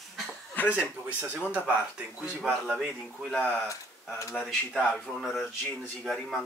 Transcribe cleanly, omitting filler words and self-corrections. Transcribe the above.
Per esempio questa seconda parte in cui si parla, vedi, in cui la recitavi, fra una rargine, si carima.